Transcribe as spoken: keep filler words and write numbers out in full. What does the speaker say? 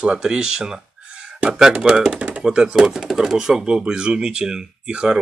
Трещина. А так бы вот этот вот корпусок был бы изумителен и хорош.